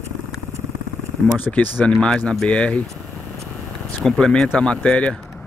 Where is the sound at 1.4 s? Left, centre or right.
Left.